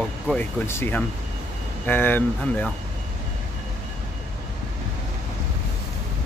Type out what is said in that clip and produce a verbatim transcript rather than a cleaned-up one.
I've got to go and see him. Um, him there.